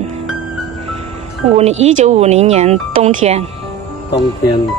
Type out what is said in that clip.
1950年冬天。冬天。